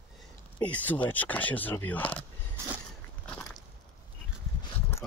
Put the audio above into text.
Miejscóweczka się zrobiła.